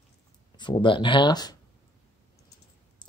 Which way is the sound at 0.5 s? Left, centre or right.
Centre.